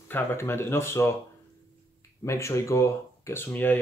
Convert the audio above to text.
Can't recommend it enough, so make sure you go get some Yayo